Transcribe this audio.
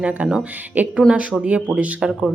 না কেন, একটু না সরিয়ে পরিষ্কার করলে।